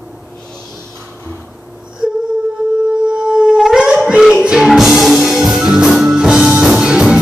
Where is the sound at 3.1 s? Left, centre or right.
Centre.